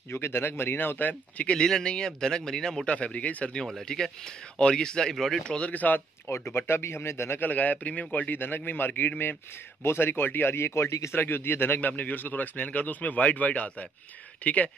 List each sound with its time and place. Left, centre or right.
0.1 s a man's voice: left
1.5 s speech: centre
2.9 s speech: left
3.5 s speech: centre
5.1 s speech: centre
5.4 s speech: centre
5.7 s speech: left
6.5 s speech: left
7.3 s a man's voice: left
11.1 s speech: left